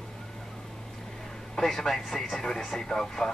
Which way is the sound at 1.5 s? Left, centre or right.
Centre.